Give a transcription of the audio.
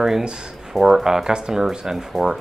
Experience for customers and for